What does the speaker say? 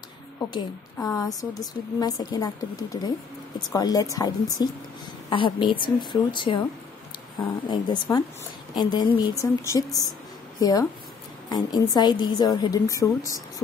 Okay, so this will be my second activity today. It's called Let's Hide and Seek. I have made some fruits here, like this one, and then made some chits here, and inside these are hidden fruits.